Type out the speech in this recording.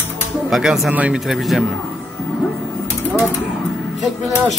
Bakalım sen oyun bitirebilecek misin? Ya, tekmeleri.